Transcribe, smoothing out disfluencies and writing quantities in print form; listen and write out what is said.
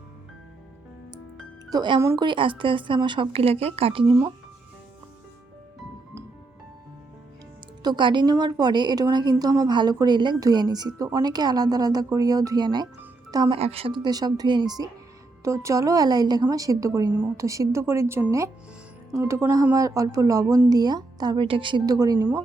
তো এমন করে আস্তে আস্তে আমার সবগুলাকে কাটি নিব। তো কাটি নেওয়ার পরে এটুকুনা কিন্তু আমার ভালো করে এলে ধুয়ে নিছি। তো অনেকে আলাদা আলাদা করিয়াও ধুয়ে নেয়, তো আমার একসাথে সব ধুয়ে নিছি। তো চলো এলা এলাকে আমার সিদ্ধ করে নিব। তো সিদ্ধ করার জন্যে ওটুকুনা আমার অল্প লবণ দিয়া তারপর এটাকে সিদ্ধ করে নিব।